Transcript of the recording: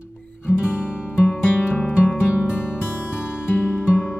(no speech)